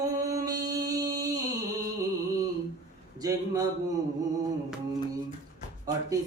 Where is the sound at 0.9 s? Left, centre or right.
Centre.